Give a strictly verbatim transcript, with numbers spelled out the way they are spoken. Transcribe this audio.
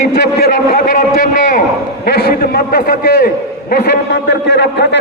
ইজ্জতকে রক্ষা করার জন্য, মসজিদ মাদ্রাসাকে, মুসলমানদেরকে রক্ষা।